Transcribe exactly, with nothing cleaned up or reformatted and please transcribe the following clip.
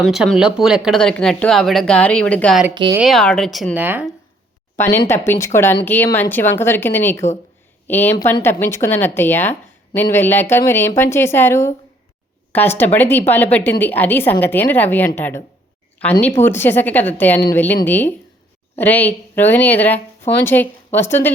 ప్రపంచంలో పూలు ఎక్కడ దొరికినట్టు ఆవిడ గారు ఈవిడ గారికే ఆర్డర్ ఇచ్చిందా? పనిని తప్పించుకోవడానికి మంచి వంక దొరికింది నీకు. ఏం పని తప్పించుకుందని అత్తయ్య? నేను వెళ్ళాక మీరు ఏం పని చేశారు? కష్టపడి దీపాలు పెట్టింది, అది సంగతి అని రవి అంటాడు. అన్నీ పూర్తి చేశాక కదా అత్తయ్య నేను వెళ్ళింది. రేయ్ రోహిణి ఎదురా ఫోన్ చేయి, వస్తుంది.